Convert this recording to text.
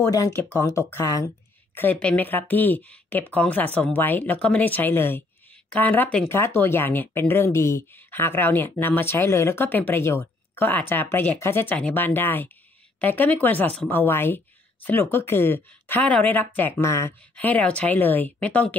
ดังเก็บของตกค้าง เคยเป็นไหมครับที่เก็บของสะสมไว้แล้วก็ไม่ได้ใช้เลย การรับสินค้าตัวอย่างเนี่ยเป็นเรื่องดี หากเราเนี่ยนำมาใช้เลยแล้วก็เป็นประโยชน์ ก็อาจจะประหยัดค่าใช้จ่ายในบ้านได้ แต่ก็ไม่ควรสะสมเอาไว้ สรุปก็คือ ถ้าเราได้รับแจกมาให้เราใช้เลย ไม่ต้องเก็บ